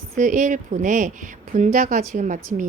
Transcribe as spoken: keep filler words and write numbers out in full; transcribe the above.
일 분의 분자가 지금 마침.